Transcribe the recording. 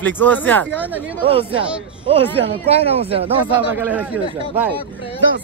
Ô, Luciano. Ô, Luciano. Ô, Luciano, qual é não, Luciano? Dá um salve pra galera aqui, Luciano. Vai. Dá um